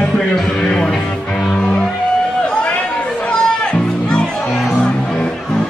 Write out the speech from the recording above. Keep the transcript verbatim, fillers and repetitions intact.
Bring up some new ones.